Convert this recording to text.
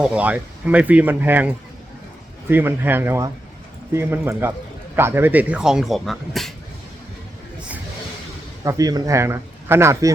600ทำไมฟิล์มมันแพง ฟิล์มมันแพงจังวะ ฟิล์มมันเหมือนกับกะจะไปติดที่คลองถมอะ แต่ฟิล์มมันแพงนะ ขนาดฟิล์ม